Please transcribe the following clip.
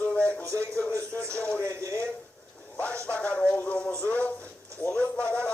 Ve Kuzey Kıbrıs Türk Cumhuriyeti'nin Başbakanı olduğumuzu unutmadan.